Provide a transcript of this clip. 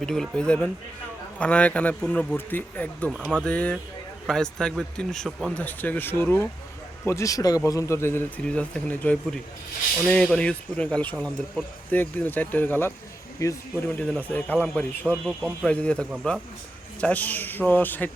ভিডিওগুলো পেয়ে যাবেন। কানায় কানায় পূর্ণ ভর্তি একদম। আমাদের প্রাইস থাকবে 350 থেকে শুরু, 2500 টাকা পর্যন্ত। থ্রি আছে এখানে জয়পুরি অনেক অনেক হিউজ পরিমাণ কালেকশন আলহামদুলিল্লাহ। প্রত্যেক দিনে চারটে কালার, হিউজ পরিমাণ ডিজাইন আছে। কালামকারি সর্ব কম প্রাইসে দিয়ে থাকবো আমরা 460।